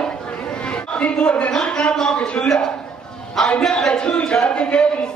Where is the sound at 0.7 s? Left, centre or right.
Left.